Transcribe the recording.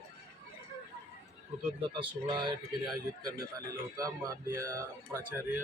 कृतज्ञता सोहळा या ठिकाणी आयोजित करण्यात आलेला होता. माननीय प्राचार्य.